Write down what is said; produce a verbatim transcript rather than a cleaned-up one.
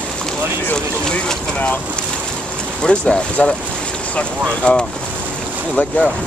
What is that? Is that a... Sucker. Oh. Hey, let go.